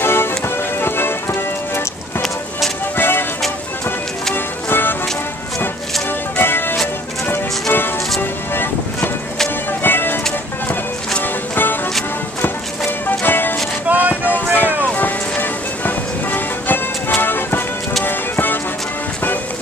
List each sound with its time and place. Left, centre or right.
0.0 s music: left
3.0 s music: left
4.6 s music: left
6.3 s music: left
8.2 s music: left
13.0 s music: left
13.8 s a sound: right
14.3 s vehicle: left
14.8 s music: left